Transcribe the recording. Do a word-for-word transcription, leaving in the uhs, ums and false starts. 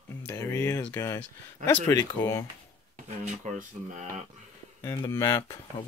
There he is, guys. That's, That's pretty cool. And of course the map. And the map of